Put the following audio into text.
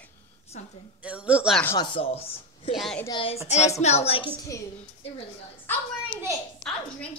Something. It looked like hot sauce. Yeah, it does. And it smells like it too. It really does. I'm wearing this. I'm drinking.